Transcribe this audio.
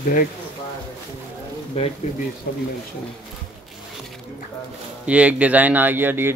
Back पे भी सब मेंशन है। ये एक डिज़ाइन आ गया।